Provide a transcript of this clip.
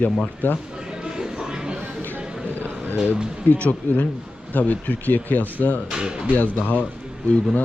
Markt'ta birçok ürün tabii Türkiye kıyasla biraz daha uyguna.